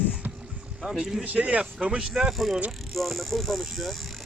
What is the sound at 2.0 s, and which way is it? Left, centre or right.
Speech, centre.